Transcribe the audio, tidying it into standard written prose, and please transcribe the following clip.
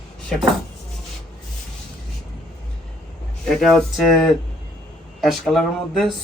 সেটা। এটা হচ্ছে অ্যাশ কালারের মধ্যে।